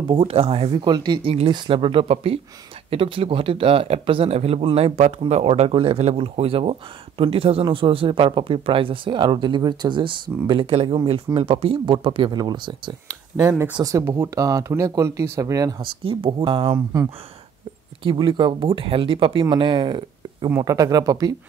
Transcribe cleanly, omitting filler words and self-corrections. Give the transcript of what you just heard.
বহুত heavy quality English Labrador puppy. এইটো actually গুৱাহাটীত at present available নাই, বাট কোনোবাই অৰ্ডাৰ কৰিলে এভেইলেবল হৈ যাব। 20,000 ওচৰা ওচৰি পাৰ পাপিৰ প্ৰাইচ আছে আৰু ডেলিভাৰী চাৰ্জেছ বেলেগকৈ লাগিব। Male female puppy, both puppy available আছে। Then next আছে বহুত ধুনীয়া quality Siberian husky. বহুত কি বুলি কয়, বহুত হেল্ডি পাপি, মানে মোটা টাগৰা পাপি।